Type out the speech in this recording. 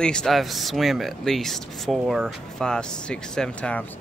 At least I've swam at least 4, 5, 6, 7 times.